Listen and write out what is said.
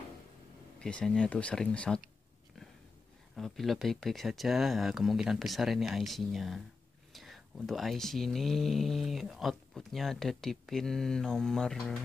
Biasanya itu sering short. Apabila baik-baik saja, kemungkinan besar ini IC-nya. Untuk IC ini outputnya ada di pin nomor.